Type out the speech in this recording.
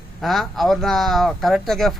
ಅವ್ರನ್ನ ಕರೆಕ್ಟಾಗಿ.